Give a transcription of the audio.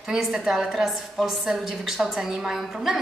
To niestety, ale teraz w Polsce ludzie wykształceni mają problemy.